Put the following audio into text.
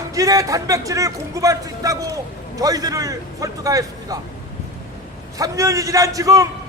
양질의 단백질을 공급할 수 있다고 저희들을 설득하였습니다. 3년이 지난 지금.